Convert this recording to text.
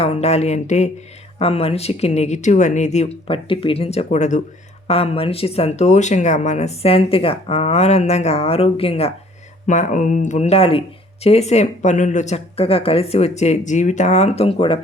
ఉండాలి అంటే ఆ మనిషికి నెగిటివ్ అనేది పట్టి పీడించకూడదు. ఆ మనిషి సంతోషంగా, మనశ్శాంతిగా, ఆనందంగా, ఆరోగ్యంగా ఉండాలి. చేసే పనుల్లో చక్కగా కలిసి వచ్చే జీవితాంతం కూడా.